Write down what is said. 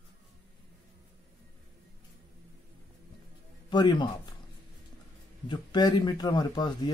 परिमाप, जो पेरीमीटर हमारे पास दिया।